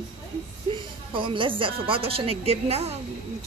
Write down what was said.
هو ملزق في بعض عشان الجبنة.